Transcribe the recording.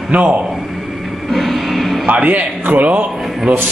No! Ah, rieccolo! Lo